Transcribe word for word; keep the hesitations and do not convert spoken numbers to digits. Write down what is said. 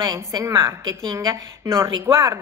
Influenza in marketing non riguarda.